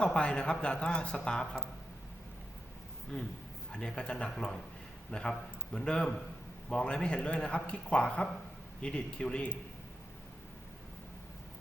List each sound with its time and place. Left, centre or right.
0.0 s speech: centre
3.1 s speech: centre